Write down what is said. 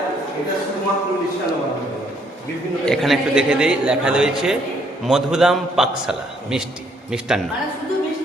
এটা শুধুমাত্র মিষ্টান্ন বানানো হয়। বিভিন্ন। এখানে একটু দেখে দিই, লেখা রয়েছে মধুরাম পাকশালা মিষ্টি মিষ্টান্ন।